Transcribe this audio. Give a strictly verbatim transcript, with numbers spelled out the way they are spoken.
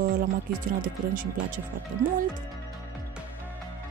L-am achiziționat de curând și îmi place foarte mult.